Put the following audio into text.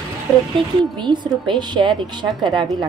प्रत्येकी 20 रुपये शेअर रिक्षा करावी लागते.